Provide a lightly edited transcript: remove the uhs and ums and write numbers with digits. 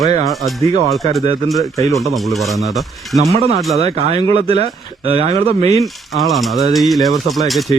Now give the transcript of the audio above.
കുറേ അധികം ആൾക്കാർ ഇദ്ദേഹത്തിന്റെ കയ്യിലുണ്ടെന്ന് പുള്ളി പറയുന്നത് കേട്ടോ. നമ്മുടെ നാട്ടിൽ, അതായത് കായംകുളത്തെ മെയിൻ ആളാണ്. അതായത് ഈ ലേബർ സപ്ലൈ ഒക്കെ.